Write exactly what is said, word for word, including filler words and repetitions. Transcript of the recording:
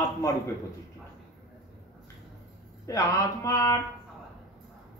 আত্মারূপে প্রতিষ্ঠিত। এই আত্মার।